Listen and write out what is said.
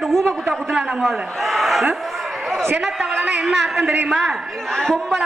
ஊமை குத்தா குத்துனா நம்ம செனத்தவளைனா என்ன அர்த்தம் தெரியுமா? பொம்பளை.